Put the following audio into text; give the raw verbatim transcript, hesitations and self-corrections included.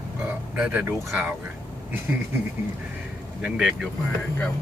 ก็ได้แต่ดูข่าวไง ยังเด็กอยู่มาก็